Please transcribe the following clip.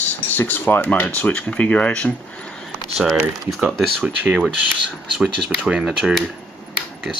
Six flight mode switch configuration. So you've got this switch here which switches between the two, I guess.